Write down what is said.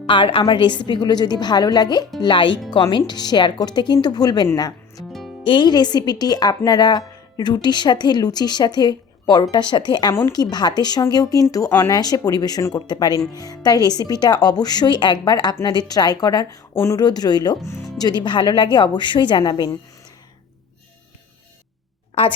আর আমার রেসিপিগুলো যদি ভালো লাগে like, comment, share করতে কিন্তু ভুলবেন না। এই রেসিপিটি আপনারা রুটির সাথে, লুচির সাথে, পরোটার সাথে, এমনকি ভাতের সঙ্গেও কিন্তু অনায়াসে পরিবেশন করতে পারেন। তাই রেসিপিটা অবশ্যই একবার আপনাদের ট্রাই করার অনুরোধ রইল। যদি ভালো লাগে অবশ্যই জানাবেন। আজ।